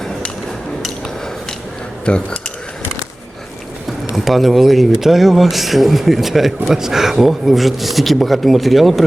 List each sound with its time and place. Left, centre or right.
2.0 s speech: centre
4.1 s speech: centre